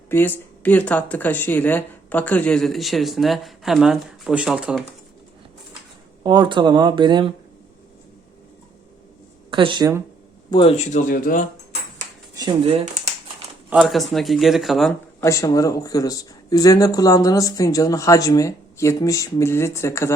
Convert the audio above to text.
Biz bir tatlı kaşığı ile bakır cezve içerisine hemen boşaltalım. Ortalama benim kaşığım bu ölçüde oluyordu. Şimdi arkasındaki geri kalan aşamaları okuyoruz. Üzerinde kullandığınız fincanın hacmi 70 mililitre kadar.